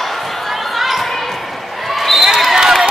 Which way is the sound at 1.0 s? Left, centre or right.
Centre.